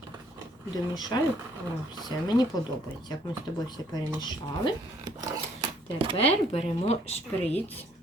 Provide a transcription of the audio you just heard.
Домішаю. О, все, мені подобається, як ми з тобою все перемішали. Тепер беремо шприц.